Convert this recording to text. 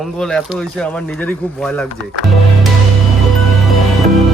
জঙ্গল এত হয়েছে, আমার নিজেরই খুব ভয় লাগছে।